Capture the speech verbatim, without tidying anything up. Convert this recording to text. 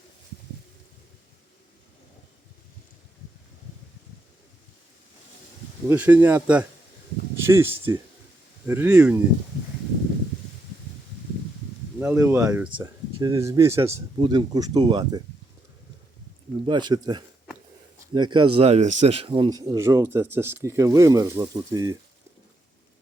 Лишенята чисті, рівні, наливаються. Через місяць будемо куштувати. Ви бачите, яка зав'язь. Це ж он жовте, це скільки вимерзло тут її.